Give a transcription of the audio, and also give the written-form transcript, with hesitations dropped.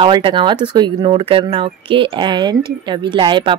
टंगा हुआ तो उसको इग्नोर करना, ओके। एंड अभी लाए पापा।